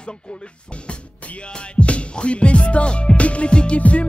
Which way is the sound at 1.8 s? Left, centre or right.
Left.